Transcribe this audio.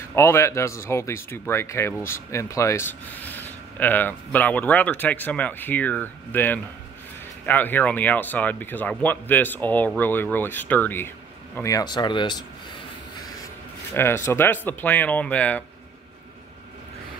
All that does is hold these two brake cables in place. But I would rather take some out here than out here on the outside, because I want this all really, really sturdy on the outside of this. So that's the plan on that.